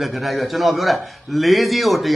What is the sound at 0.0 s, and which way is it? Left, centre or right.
A man's voice, centre.